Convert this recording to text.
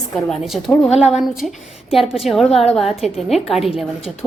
કરવાની છે. થોડું હલાવવાનું છે, ત્યાર પછી હળવા હળવા હાથે તેને કાઢી લેવાની છે.